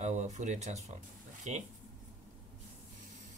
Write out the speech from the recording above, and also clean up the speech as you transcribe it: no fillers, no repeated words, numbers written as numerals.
Our Fourier transform. Okay.